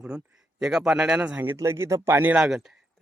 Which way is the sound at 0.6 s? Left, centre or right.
Centre.